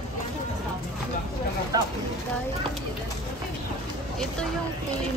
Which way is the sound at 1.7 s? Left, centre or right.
Centre.